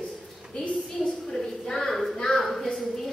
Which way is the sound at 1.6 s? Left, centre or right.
Centre.